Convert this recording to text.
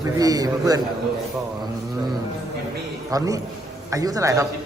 พี่ๆเพื่อนๆตอนนี้อายุเท่าไหร่ครับ